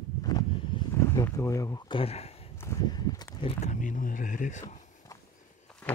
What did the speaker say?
Creo que voy a buscar el camino de regreso.